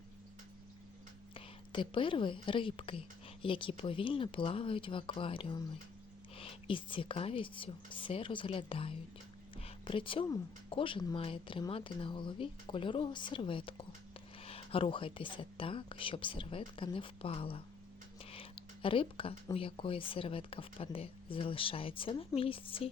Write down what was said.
Тепер ви рибки, які повільно плавають в акваріумі і з цікавістю все розглядають. При цьому кожен має тримати на голові кольорову серветку. Рухайтеся так, щоб серветка не впала. Рибка, у якої серветка впаде, залишається на місці.